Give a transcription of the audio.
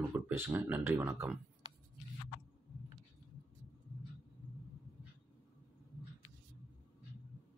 கூப்பிட்டு பேசுங்க. நன்றி, வணக்கம்.